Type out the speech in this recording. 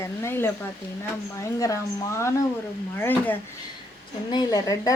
சென்னையில் பார்த்தீங்கன்னா பயங்கரமான ஒரு மழைங்க. சென்னையில் ரெட்.